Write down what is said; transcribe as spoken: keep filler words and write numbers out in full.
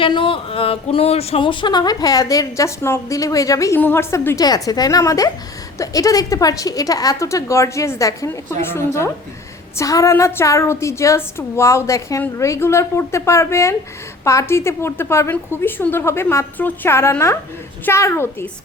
যেন আহ, কোনো সমস্যা না হয়, ভাইয়াদের জাস্ট নক দিলে হয়ে যাবে। ইমো হোয়াটসঅ্যাপ দুইটাই আছে, তাই না আমাদের? তো এটা দেখতে পাচ্ছি, এটা এতটা গর্জিয়াস, দেখেন খুবই সুন্দর। চার আনা চার রতি, জাস্ট ওয়াও। দেখেন, রেগুলার পড়তে পারবেন, পার্টিতে পড়তে পারবেন, খুবই সুন্দর হবে। মাত্র চার আনা চার রতি।